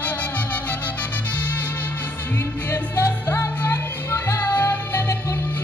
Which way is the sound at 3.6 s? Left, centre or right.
Left.